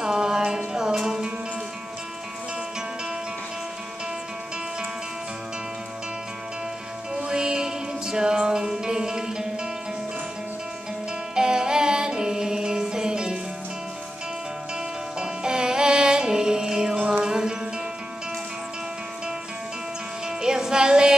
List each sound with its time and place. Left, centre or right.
0.0 s music: centre
7.2 s music: centre
11.3 s music: centre
15.1 s music: centre
16.9 s music: right
17.2 s music: centre
20.2 s music: centre